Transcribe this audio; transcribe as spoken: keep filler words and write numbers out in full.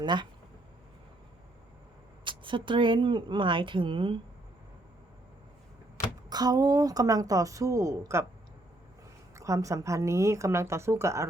นะ Strength หมายถึง เขากำลังต่อสู้กับความสัมพันธ์นี้กำลังต่อสู้กับ